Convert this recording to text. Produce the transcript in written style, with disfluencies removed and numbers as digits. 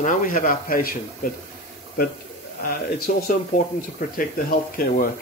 Now we have our patient, but it's also important to protect the healthcare worker.